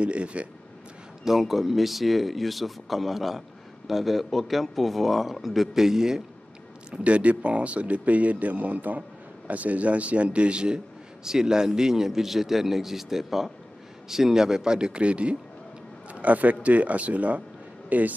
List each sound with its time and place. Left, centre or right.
0.0 s speech: right
1.2 s speech: centre
6.9 s a man's voice: right
16.1 s speech: right